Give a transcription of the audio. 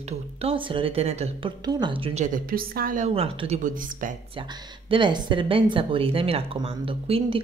Tutto, se lo ritenete opportuno aggiungete più sale o un altro tipo di spezia. Deve essere ben saporita, mi raccomando, quindi.